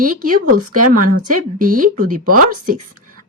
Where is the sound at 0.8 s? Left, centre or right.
Right.